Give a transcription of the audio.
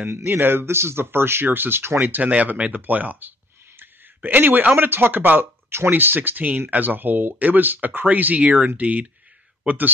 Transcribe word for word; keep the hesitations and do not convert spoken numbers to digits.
And, you know, this is the first year since twenty ten they haven't made the playoffs. But anyway, I'm gonna talk about twenty sixteen as a whole. It was a crazy year indeed, with the